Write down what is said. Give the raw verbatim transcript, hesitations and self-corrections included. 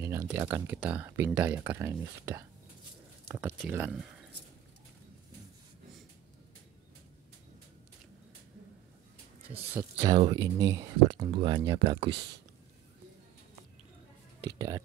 Ini nanti akan kita pindah ya, karena ini sudah kekecilan. Sejauh ini pertumbuhannya bagus, tidak